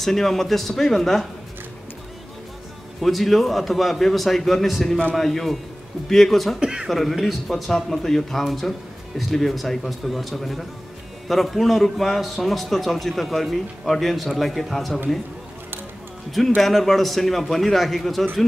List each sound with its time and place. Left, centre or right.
0.0 s a man's voice: centre
3.0 s a man's voice: centre
6.6 s a sound: centre
6.9 s a man's voice: centre
16.3 s a man's voice: centre